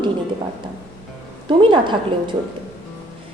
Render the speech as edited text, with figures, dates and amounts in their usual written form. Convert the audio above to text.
নিতে পারতাম, তুমি না থাকলেও চলতো।